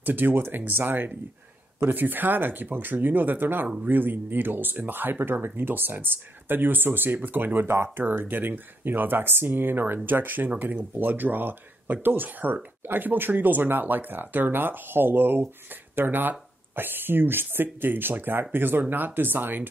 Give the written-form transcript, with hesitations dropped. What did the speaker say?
to deal with anxiety. But if you've had acupuncture, you know that they're not really needles in the hypodermic needle sense that you associate with going to a doctor or getting, a vaccine or injection or getting a blood draw. Like, those hurt. Acupuncture needles are not like that. They're not hollow. They're not a huge thick gauge like that because they're not designed